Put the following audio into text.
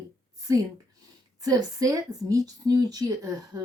цинк. Це все зміцнюючі.